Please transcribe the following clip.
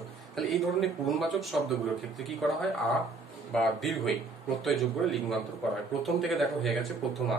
তাহলে এই ধরনের পূরণবাচক শব্দগুলোর ক্ষেত্রে কি করা হয়? আ বা দীর্ঘই প্রত্যয় যোগ করে লিঙ্গান্তর করা হয়। প্রথম থেকে দেখো হয়ে গেছে প্রথমা।